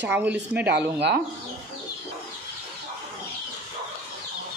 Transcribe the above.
चावल इसमें डालूंगा।